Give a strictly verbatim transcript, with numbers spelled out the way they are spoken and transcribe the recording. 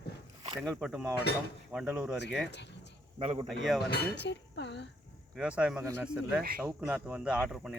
செங்கல்பட்டு மாவட்டம் வண்டலூர் அருகே ஐயா வந்து விவசாய மகன் நர்சரியில் சவுக்கு நாற்று வந்து ஆர்டர் பண்ணி.